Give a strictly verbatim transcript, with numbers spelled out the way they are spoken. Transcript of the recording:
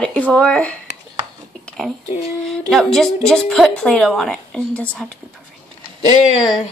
It before. Any, no, just just put Play-Doh on it. It doesn't have to be perfect. There.